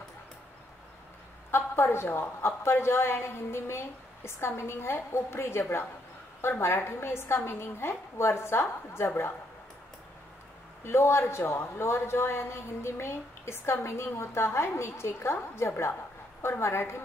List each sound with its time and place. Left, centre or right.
1.5 s a woman's voice: left
10.8 s a woman's voice: left